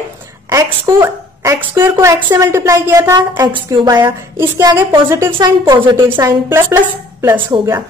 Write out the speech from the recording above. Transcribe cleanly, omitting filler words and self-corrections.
X square को x से multiply किया था, एक्स क्यूब आया, इसके आगे positive sign positive sign plus plus plus हो गया।